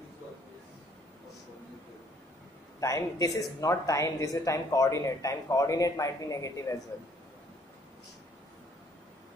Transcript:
Time, this is not time, this is time coordinate. Time coordinate might be negative as well.